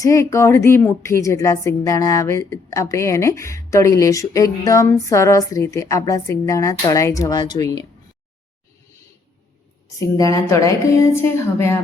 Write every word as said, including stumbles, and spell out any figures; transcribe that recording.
છે. એક અડધી મુઠ્ઠી જેટલા સિંગદાણા આવે, આપણે એને તળી લેશું. એકદમ સરસ રીતે આપણા સિંગદાણા તળાઈ જવા જોઈએ. સિંગદાણા તળાઈ ગયા છે. હવે.